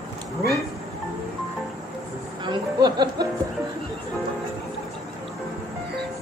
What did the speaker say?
ଆମକୁ।